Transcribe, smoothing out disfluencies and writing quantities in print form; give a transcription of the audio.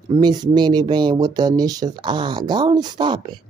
Miss Minivan with the initials I. Go on and stop it.